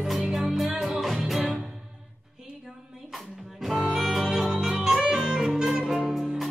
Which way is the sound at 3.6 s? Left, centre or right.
Centre.